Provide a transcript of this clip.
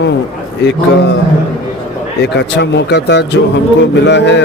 एक अच्छा मौका था जो हमको मिला है।